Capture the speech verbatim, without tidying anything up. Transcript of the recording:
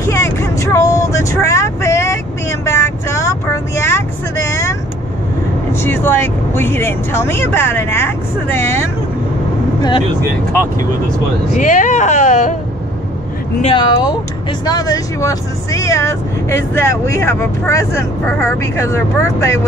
Can't control the traffic being backed up or the accident. And she's like, well, you didn't tell me about an accident. She was getting cocky with us, wasn't she? Yeah. No, it's not that she wants to see us. It's that we have a present for her because her birthday was.